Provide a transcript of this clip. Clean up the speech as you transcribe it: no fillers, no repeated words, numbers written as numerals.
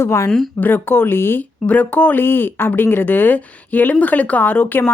1 broccoli. Broccoli அப்படிங்கிறது எலும்புகளுக்கு ஆரோக்கியமான.